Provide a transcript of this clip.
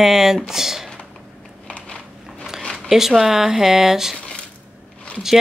And Iswa has